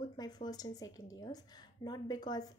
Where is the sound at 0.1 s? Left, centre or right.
Centre.